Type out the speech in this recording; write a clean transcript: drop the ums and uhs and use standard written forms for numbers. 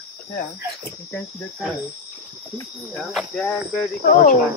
Yeah, you can see the color. Yeah, they have very Oh.